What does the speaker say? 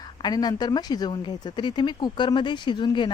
आणि नंतर मग शिजवून घ्यायचं. तर इथे मी कुकरमध्ये शिजवून घेणार.